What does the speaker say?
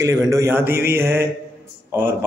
के लिए विंडो यहाँ दी हुई है और।